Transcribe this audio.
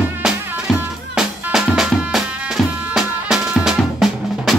(no speech)